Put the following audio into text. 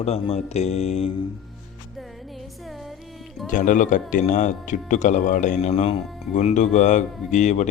జడలు కట్టిన జుట్టు కలవాడైనను, గుండుగా గీయబడిన.